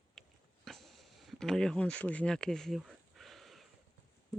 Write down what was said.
А його он слизняк і з'їв.